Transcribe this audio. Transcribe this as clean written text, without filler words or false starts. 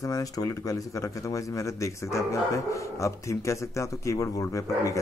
मैंने इंस्टॉल पहले से कर रखे हैं, तो वैसे मेरे देख सकते हैं आप यहाँ पे, आप थीम कह सकते हैं, तो कीबोर्ड वॉलपेपर भी कह।